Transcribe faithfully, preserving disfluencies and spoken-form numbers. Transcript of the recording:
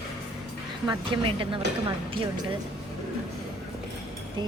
മദ്യം വേണ്ടുന്നവർക്ക് മദ്യമുണ്ട്. ദേ.